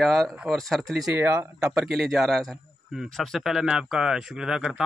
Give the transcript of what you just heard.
और सरथली से या टप्पर के लिए जा रहा है सर। सबसे पहले मैं आपका शुक्रिया अदा करता।